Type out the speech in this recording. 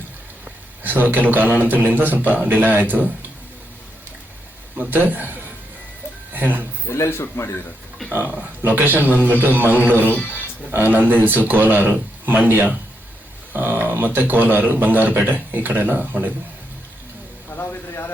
So ಕೆಲವು ಕಾರಣಾಂತರಗಳಿಂದ ಸ್ವಲ್ಪ ಡಿಲೇ ಆಯಿತು. ಮತ್ತೆ ಏನು? ಎಲ್ಲೆಲ್ಲಿ ಶೂಟ್ ಮಾಡಿದ್ದೀರಾ? ಲೊಕೇಶನ್ ಬಂದ್ಬಿಟ್ಟು ಮಂಗಳೂರು, ನಂದಿ ಹಿಲ್ಸು, ಕೋಲಾರ, ಮಂಡ್ಯ, ಮತ್ತೆ ಕೋಲಾರ, ಬಂಗಾರಪೇಟೆ ಈ ಕಡೆ ಎಲ್ಲ ಮಾಡಿದ್ವಿ. ಕಲಾವಿದರು ಯಾರು?